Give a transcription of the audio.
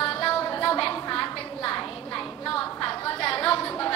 เราแบ่งคลาสเป็นหลายหลายรอบค่ะ ก็จะรอบหนึ่งประมาณ